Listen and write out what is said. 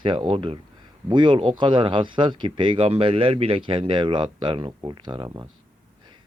Odur. Bu yol o kadar hassas ki peygamberler bile kendi evlatlarını kurtaramaz.